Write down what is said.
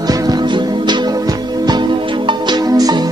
Sem